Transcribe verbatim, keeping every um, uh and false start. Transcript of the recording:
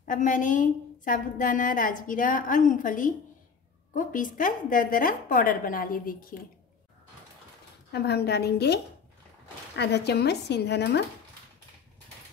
अब मैंने साबूदाना, राजगिरा और मूंगफली को पीसकर दरदरा पाउडर बना लिया। देखिए, अब हम डालेंगे आधा चम्मच सेंधा नमक।